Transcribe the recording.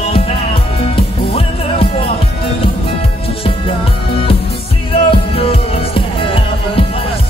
Down when they're walking, they don't touch the ground. See those girls that have a blast.